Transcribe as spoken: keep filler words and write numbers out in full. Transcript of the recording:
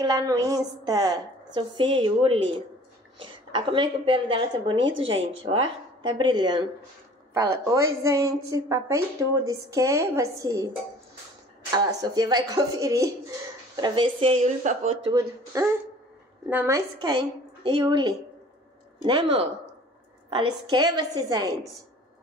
Lá no Insta, Sofia Yuli. Ah, como é que o pelo dela tá bonito, gente? Ó, tá brilhando. Fala, oi, gente, papai tudo, inscreva-se. Ah, a Sofia vai conferir pra ver se a Yuli papou tudo. Ah, ainda mais quem? Yuli. Né, amor? Fala, inscreva-se, gente.